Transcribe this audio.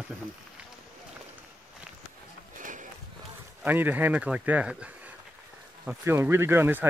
I need a hammock like that. I'm feeling really good on this hike.